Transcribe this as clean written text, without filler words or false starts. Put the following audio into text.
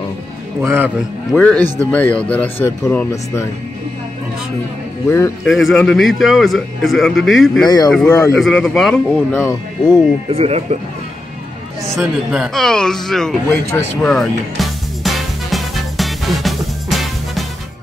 What happened? Where is the mayo that I said put on this thing? Oh, shoot. Where is it underneath, yo? Is it underneath? Mayo, where are you? Is it at the bottom? Oh no. Ooh. Is it at the? Send it back. Oh shoot. Waitress, where are you?